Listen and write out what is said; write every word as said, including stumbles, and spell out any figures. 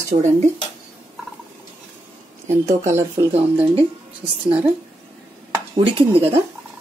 చూడండి, ఎంతో కలర్ఫుల్గా ఉందండి. చూస్తున్నారా, ఉడికింది కదా.